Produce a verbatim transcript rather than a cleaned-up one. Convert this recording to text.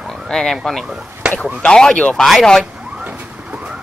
Anh em con này cái khùng chó vừa phải thôi.